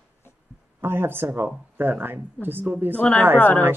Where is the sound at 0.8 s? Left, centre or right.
Right.